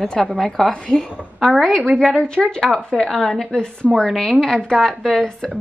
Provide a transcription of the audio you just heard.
The top of my coffee. All right, we've got our church outfit on this morning. I've got this